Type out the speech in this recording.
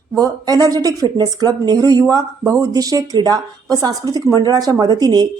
व energetic fitness club, Nehru युवा बहुउद्देशीय क्रीडा व सांस्कृतिक मंडळाच्या मदतीने.